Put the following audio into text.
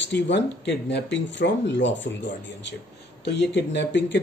61 kidnapping from lawful guardianship. तो ये kidnapping के